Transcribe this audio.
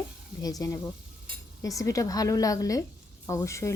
ভেজে নেব। রেসিপিটা ভালো লাগলে অবশ্যই।